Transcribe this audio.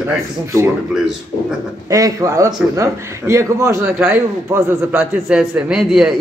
Tu vam je blizu. E, hvala puno. I ako može na kraju, pozdrav za pratioce SV Medije.